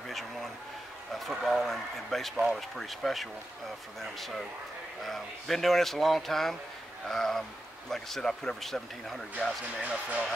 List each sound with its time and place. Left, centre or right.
1.3 s speech: centre
9.8 s speech: right